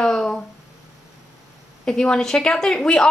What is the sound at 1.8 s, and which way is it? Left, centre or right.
Speech, centre.